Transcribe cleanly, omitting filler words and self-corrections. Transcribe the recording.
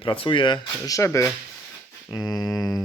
Pracuje, żeby